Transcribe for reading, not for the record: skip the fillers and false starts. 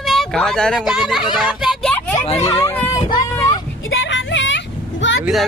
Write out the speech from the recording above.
कहाँ जा रहे हैं मुझे नहीं पता। पानी में। इधर हम हैं।